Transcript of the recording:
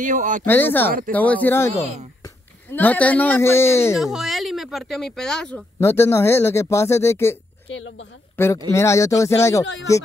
Melissa, te voy a decir algo. No te enojes. Vino Joel y me partió mi pedazo. No te enojes, lo que pasa es de que... Pero mira, yo te voy a decir algo.